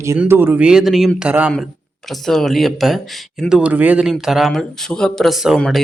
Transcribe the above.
எந்த ஒரு வேதனையும் தராமல், பிரசவ வலி அப்போ எந்த ஒரு வேதனையும் தராமல் சுகப்பிரசவம்.